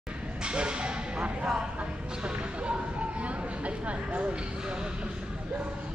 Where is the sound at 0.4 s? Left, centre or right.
Right.